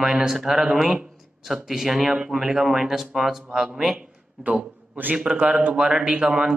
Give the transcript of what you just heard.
-18 दूनी 36, यानी आपको मिलेगा -5 भाग में 2। उसी प्रकार दोबारा डी का मान।